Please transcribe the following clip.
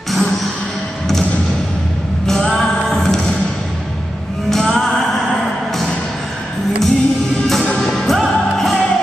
By me.